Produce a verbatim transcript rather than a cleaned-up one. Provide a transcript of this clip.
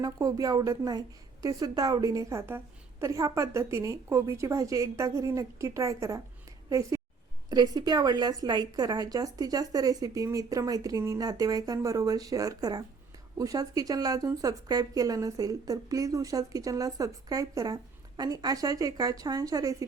कोबी आवडत नाही ते सुद्धा आवडीने खातात. तर ह्या पद्धतीने कोबीची भाजी एकदा घरी नक्की ट्राय करा. रेसिपी रेसिपी आवडल्यास लाईक करा, जास्तीत जास्त रेसिपी मित्रमैत्रिणी, नातेवाईकांबरोबर शेअर करा. उषाज किचनला अजून सबस्क्राईब केलं नसेल तर प्लीज उषाज किचनला सबस्क्राईब करा आणि अशाच एका छानशा रेसिपी.